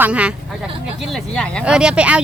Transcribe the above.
งฮะ เอาอยากกินก็กินเลยสิอย่างยัง เออเดี๋ยวไปเอา